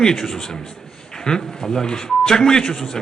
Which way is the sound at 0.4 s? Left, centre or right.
Centre.